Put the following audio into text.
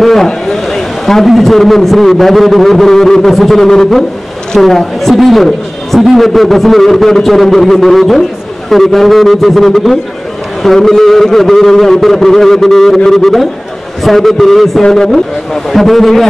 RTC chairman Shri Bajireddy Govardhan గారి యొక్క సూచన మేరకు సిటీ మెట్రో బస్సులు ఏర్పాటు చేయడం జరిగింది. రోజు మరి కార్యక్రమం చేసినందుకు ఎమ్మెల్యే గారికి, అదేవిధంగా ఇతర ప్రజాప్రతినిధులందరూ కూడా స్వాగతం తెలియజేస్తా ఉన్నాము. అదేవిధంగా.